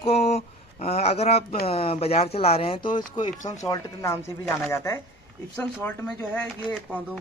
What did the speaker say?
को अगर आप बाजार से ला रहे हैं तो इसको इप्सम सॉल्ट के नाम से भी जाना जाता है। इप्सम सॉल्ट में जो है ये पौधों